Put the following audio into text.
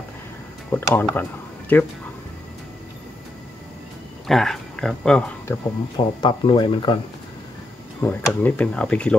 กด on ก่อนจึ๊บ ครับเดี๋ยวผมพอปรับหน่วยมันก่อน หน่วยก่อนนี้เป็นเอาเป็นกิโล